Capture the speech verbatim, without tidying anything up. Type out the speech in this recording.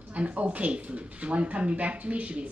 An okay food. The one coming back to me should be.